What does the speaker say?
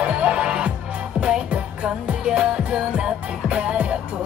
날 또 건드려 눈앞을 가려보.